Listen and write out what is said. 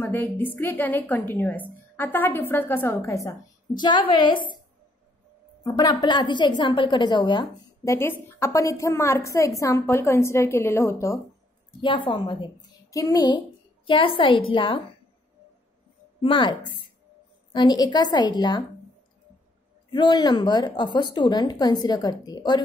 मध्ये एक डिस्क्रीट आणि एक कंटिन्युअस. आता हा डिफरन्स कसा ओळखायचा? ज्या वेळेस आपण आपल्या आधीच्या एक्झाम्पलकडे जाऊया, that is, आपण इथे मार्क्सचं एक्झाम्पल कन्सिडर केलेलं होतं या फॉर्ममध्ये की मी या साईडला मार्क्स आणि एका साईडला roll number of a student consider करते. और.